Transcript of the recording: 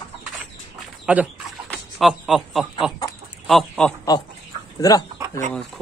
आ जाओ, आओ आओ आओ आओ आओ आओ आओ, इधर आ।